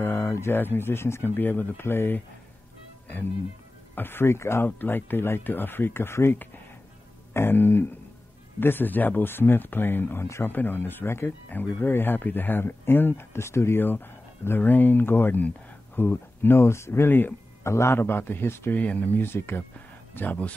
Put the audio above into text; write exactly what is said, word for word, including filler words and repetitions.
Uh, jazz musicians can be able to play and a freak out like they like to a freak a freak. And this is Jabbo Smith playing on trumpet on this record, and we're very happy to have in the studio Lorraine Gordon, who knows really a lot about the history and the music of Jabbo.